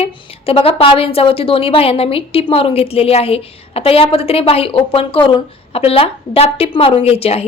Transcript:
तर बघा, 0.25 इंचावरती दोन्ही बाह्यांना मी टीप मारून घेतलेली आहे. आता या पद्धतीने बाही ओपन करून आपल्याला दाब टीप मारून घ्यायची आहे.